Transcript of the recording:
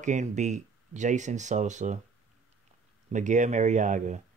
Fucking beat Jason Sosa, Miguel Marriaga.